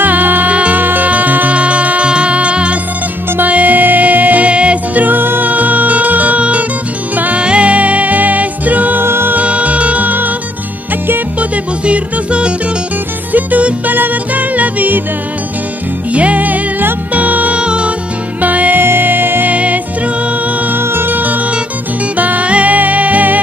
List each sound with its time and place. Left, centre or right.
0.0 s music: right
9.0 s music: right
9.3 s music: right
11.3 s music: right
16.1 s music: right
17.6 s music: right
18.4 s music: right
18.8 s music: right
19.5 s music: right
20.7 s music: right